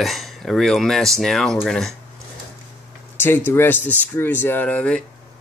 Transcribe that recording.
A real mess now. We're gonna take the rest of the screws out of it.